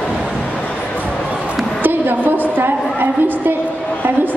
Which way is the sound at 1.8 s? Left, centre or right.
Right.